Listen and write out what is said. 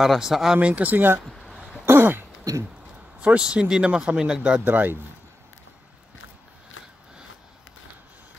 Para sa amin kasi nga first, hindi naman kami nagda-drive.